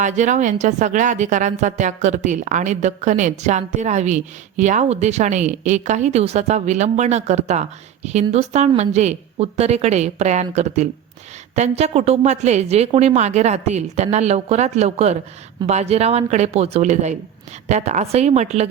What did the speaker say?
बाजीराव यांच्या सगळ्या अधिकारांचा त्याग करतील आणि दख्खनेत शांती राहावी या उद्देशाने एकाही दिवसाचा विलंब न करता हिंदुस्थान म्हणजे उत्तरेकडे प्रयाण करतील. त्यांच्या कुटुंबातले जे कोणी मागे राहतील त्यांना लवकरात लवकर बाजीरावांकडे पोहोचवले जाईल. त्यात असंही म्हटलं.